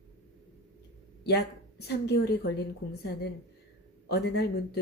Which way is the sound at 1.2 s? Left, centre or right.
Left.